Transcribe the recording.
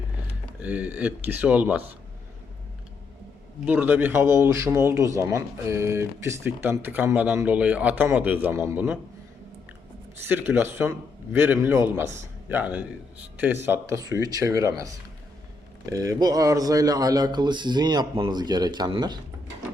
Etkisi olmaz. Burada bir hava oluşumu olduğu zaman pislikten, tıkanmadan dolayı atamadığı zaman bunu sirkülasyon verimli olmaz. Yani tesisatta suyu çeviremez. Bu arızayla alakalı sizin yapmanız gerekenler.